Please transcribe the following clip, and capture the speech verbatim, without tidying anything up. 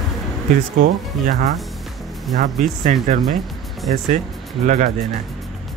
फिर इसको यहाँ यहाँ बीच सेंटर में ऐसे लगा देना है।